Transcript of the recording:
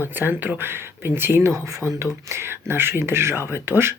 Центру пенсійного фонду нашої держави. Тож